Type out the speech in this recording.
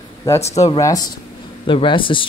That's the rest. The rest is